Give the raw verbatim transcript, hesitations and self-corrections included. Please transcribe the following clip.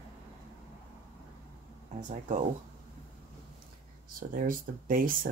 as I go. So there's the base.